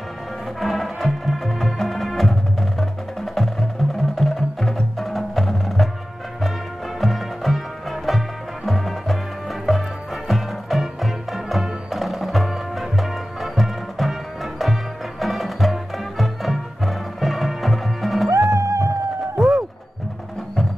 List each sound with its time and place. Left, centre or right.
0.6 s music: centre
7.0 s music: centre
18.5 s music: right
19.3 s a sound: centre